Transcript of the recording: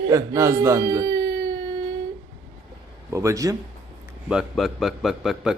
Nazlandı. Babacığım. Bak bak bak bak bak bak.